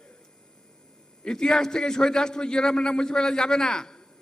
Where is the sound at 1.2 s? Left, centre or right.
Centre.